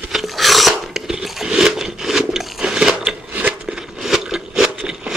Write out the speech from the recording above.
(no speech)